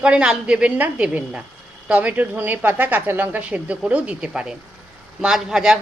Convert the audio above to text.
করেন আলু দেবেন না, দেবেন না। টমেটো, ধনে পাতা, কাঁচা লঙ্কা সেদ্ধ করেও দিতে পারেন। মাছ ভাজা।